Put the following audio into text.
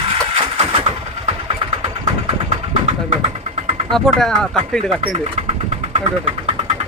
ആ പോട്ടെ. ആ കട്ടുണ്ട് കട്ടുണ്ട് കണ്ടോട്ടെ.